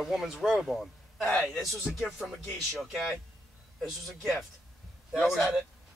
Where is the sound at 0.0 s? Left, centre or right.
Centre.